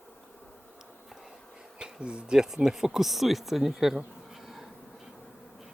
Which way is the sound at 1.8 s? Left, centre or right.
Centre.